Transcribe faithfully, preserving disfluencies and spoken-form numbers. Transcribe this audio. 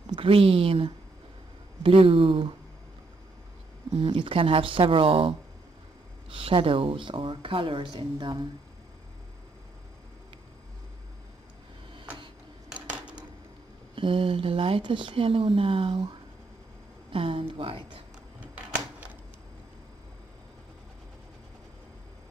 Green, blue. It can have several shadows or colors in them. Uh, the lightest yellow now, and white.